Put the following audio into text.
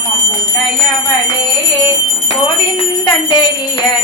உடையவளே கோவிந்தன் தேவியரே.